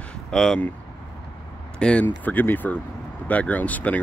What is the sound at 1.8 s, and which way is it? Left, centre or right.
Speech, centre.